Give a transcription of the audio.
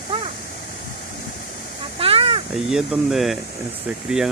Allí es donde se crían.